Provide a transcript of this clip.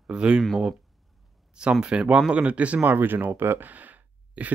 Voom or something. Well, I'm not going to, this is my original, but if you